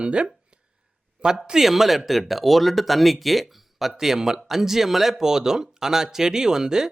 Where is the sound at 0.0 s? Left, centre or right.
Right.